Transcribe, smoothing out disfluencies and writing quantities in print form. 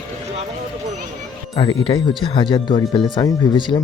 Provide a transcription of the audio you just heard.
আর এটাই হচ্ছে হাজারদুয়ারি প্যালেস। আমি ভেবেছিলাম।